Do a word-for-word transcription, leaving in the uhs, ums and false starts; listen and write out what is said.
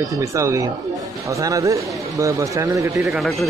വെച്ച് മിസ്സാവുകയും അവസാനം അത് ബ- ബസ് സ്റ്റാൻഡിൽ നിന്ന് കിട്ടിയിട്ട് കണ്ടക്ടർ.